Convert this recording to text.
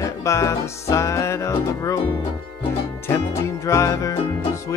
By the side of the road, tempting drivers.